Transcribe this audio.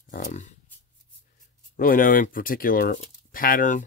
Really no in particular pattern.